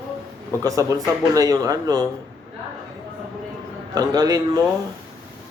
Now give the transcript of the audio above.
Magkasabon-sabon na yung ano. Tanggalin mo.